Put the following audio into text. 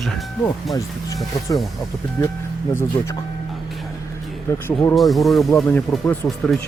Ну, майже стрічка. Працюємо, автопідбір на зв'язочку. Так що горою, горою обладнання прописував, старий.